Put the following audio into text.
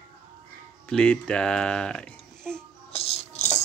Play die.